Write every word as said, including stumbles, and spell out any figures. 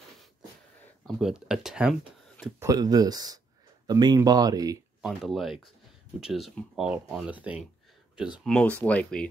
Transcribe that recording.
I'm gonna attempt to put this, the main body, on the legs, which is all on the thing, which is most likely.